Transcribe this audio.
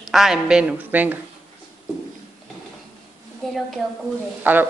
Ah, en Venus, venga. De lo que ocurre.